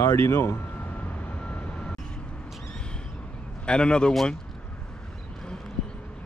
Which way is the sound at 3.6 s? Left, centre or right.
Left.